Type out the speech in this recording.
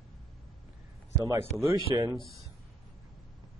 So my solutions